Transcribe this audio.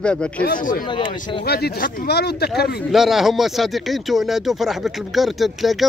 بابا كاين. وغادي تحط البالو وتذكرني. لا راه هما صديقين تو نادو في رحبة البقر تتلاقاو.